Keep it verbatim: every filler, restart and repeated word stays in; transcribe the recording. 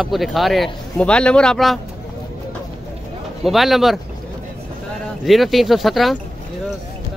आपको दिखा रहे हैं। मोबाइल नंबर अपना, mobile number zero तीन सौ सत्रह।